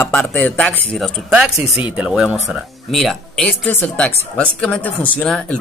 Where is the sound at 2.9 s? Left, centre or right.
Centre.